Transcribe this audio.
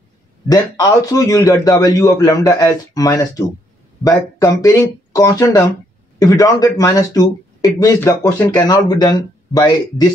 Then also you will get the value of lambda as minus 2. By comparing constant term, if you don't get minus 2, it means the question cannot be done by this.